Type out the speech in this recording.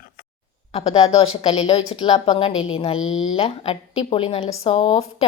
അപ്പോൾ ദാ ദോശക്കല്ലിൽ ഒഴിച്ചിട്ടുള്ള അപ്പം കണ്ടില്ലേ, നല്ല അടിപൊളി നല്ല സോഫ്റ്റ്.